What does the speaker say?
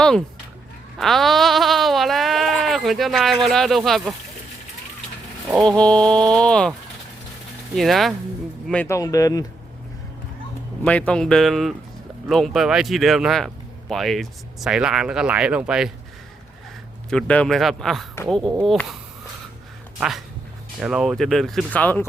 ง เอา มาแล้วของเจ้านายมาแล้วดูครับ โอ้โห นี่นะ ไม่ต้องเดิน ไม่ต้องเดิน ลงไปไว้ที่เดิมนะฮะ ปล่อยใส่รางแล้วก็ไหลลงไป จุดเดิมเลยครับอ้าวโอ้โห ไป เดี๋ยวเราจะเดินขึ้นเขากัน